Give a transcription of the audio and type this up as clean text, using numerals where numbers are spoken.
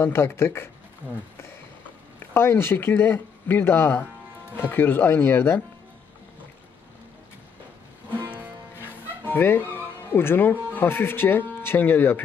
Taktık. Aynı şekilde bir daha takıyoruz aynı yerden. Ve ucunu hafifçe çengel yapıyoruz.